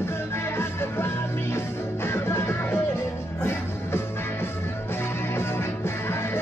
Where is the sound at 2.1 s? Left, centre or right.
Left.